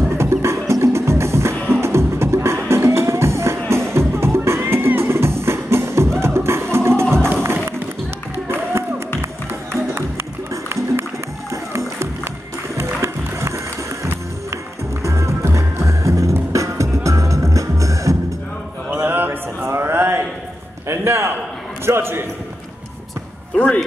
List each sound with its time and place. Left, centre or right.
0.1 s music: right
10.5 s music: right
15.0 s music: right
19.0 s a sound: right
20.9 s a sound: right
23.5 s music: centre